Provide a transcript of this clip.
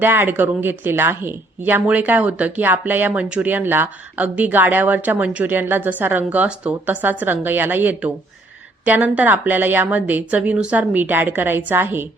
Add करून घेतलेला आहे. यामुळे काय होतं की आपल्या या मंचुरियनला अगदी गाड्यावरच्या मंचुरियनला जसा रंग असतो तसाच रंग याला येतो. त्यानंतर आपल्याला यामध्ये चवीनुसार मीठ ॲड करायचं आहे.